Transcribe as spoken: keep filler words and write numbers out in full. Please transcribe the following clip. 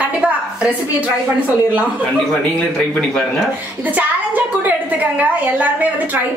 கண்டிப்பா ரெசிபியை ட்ரை பண்ணி சொல்லிடலாம். கண்டிப்பா நீங்களே ட்ரை பண்ணி பாருங்க. இது சேலஞ்சா கூட எடுத்துக்கங்க, எல்லாருமே வந்து ட்ரை.